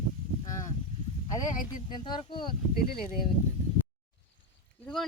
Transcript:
అదే అయితే ఇంతవరకు తెలియలేదు ఏమి. ఇదిగో.